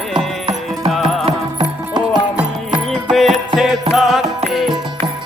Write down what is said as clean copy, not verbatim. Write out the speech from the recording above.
না। ও আমি বেঁচে থাকতে।